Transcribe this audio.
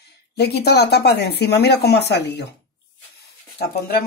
Le he quitado la tapa de encima, mira cómo ha salido. La pondremos.